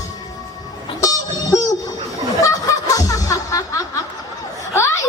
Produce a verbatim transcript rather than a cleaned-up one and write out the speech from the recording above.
เฮ้ย